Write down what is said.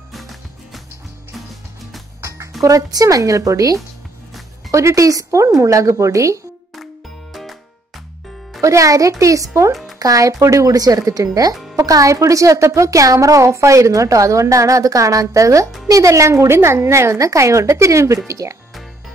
കുറച്ച് മഞ്ഞൾപ്പൊടി, 1 ടീസ്പൂൺ മുളക് പൊടി, ഒരു അര ടീസ്പൂൺ കായപ്പൊടി കൂടി ചേർത്തിട്ടുണ്ട്. അപ്പോൾ കായപ്പൊടി ചേർത്തപ്പോൾ ക്യാമറ ഓഫായിരുന്നു കേട്ടോ, അതുകൊണ്ടാണ് അത് കാണാത്തത്. ഇനി ഇതെല്ലാം കൂടി നന്നായി ഒന്ന് കൈകൊണ്ട് തിരുമ്മി പിടിപ്പിക്കുക.